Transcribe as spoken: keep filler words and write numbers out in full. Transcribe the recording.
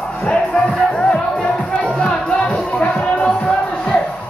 Ladies and gentlemen, I hope you have a great time. Glad you coming along on the ship.